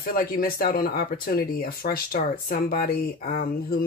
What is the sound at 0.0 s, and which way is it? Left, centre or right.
Speech, left.